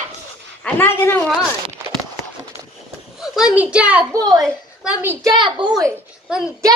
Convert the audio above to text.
I'm not gonna run. Let me die, boy. Let me die, boy. Let me die.